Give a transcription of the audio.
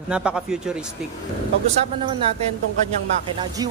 Napaka-futuristic. Pag-usapan naman natin tong kanyang makina, G.